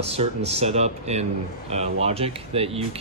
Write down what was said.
A certain setup in Logic that you